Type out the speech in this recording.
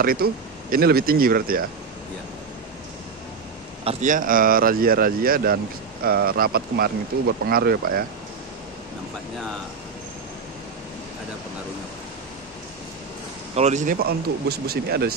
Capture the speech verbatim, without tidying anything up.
Itu ini lebih tinggi berarti ya? Iya. Artinya eh, razia-razia dan eh, rapat kemarin itu berpengaruh ya Pak ya? Nampaknya ada pengaruhnya Pak. Kalau di sini Pak, untuk bus-bus ini ada.